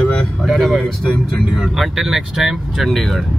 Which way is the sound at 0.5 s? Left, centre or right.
Centre.